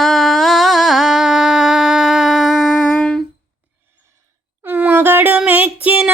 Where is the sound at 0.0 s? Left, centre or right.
Centre.